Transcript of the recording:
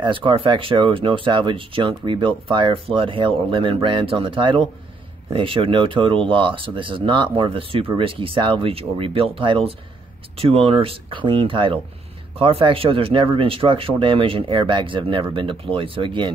As Carfax shows, no salvage, junk, rebuilt, fire, flood, hail, or lemon brands on the title. And they showed no total loss. So this is not one of the super risky salvage or rebuilt titles. It's two owners, clean title. Carfax shows there's never been structural damage and airbags have never been deployed. So again,